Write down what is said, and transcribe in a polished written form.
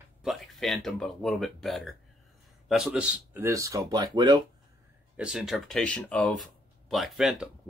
Black Phantom, but a little bit better. That's what this is called, Black Widow. It's an interpretation of Black Phantom.